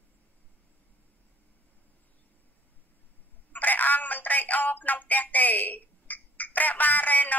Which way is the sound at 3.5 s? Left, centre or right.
Left.